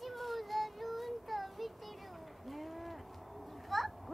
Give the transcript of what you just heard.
もラルンタ見てる。ねえ。